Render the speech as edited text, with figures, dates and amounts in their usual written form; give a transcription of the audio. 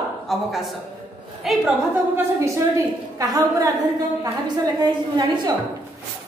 ଅବକାଶ। ଏଇ ପ୍ରଭାତ ଅବକାଶ ବିଷୟଟି କାହା ଉପରେ ଆଧାରିତ, କାହା ବିଷୟରେ ଲେଖା ହେଇଛି ତୁମେ ଜାଣିଛ?